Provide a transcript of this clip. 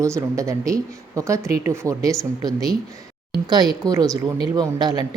రోజులు ఉండదండి, ఒక 3 to 4 days ఉంటుంది. ఇంకా ఎక్కువ రోజులు నిల్వ ఉండాలంటే.